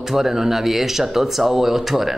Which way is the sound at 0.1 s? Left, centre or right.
Centre.